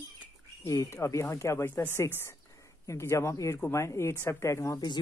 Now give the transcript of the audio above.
8। अब यहाँ क्या बचता है? 6, क्योंकि जब हम 8 को 8 सब्ट्रैक्ट वहाँ पे।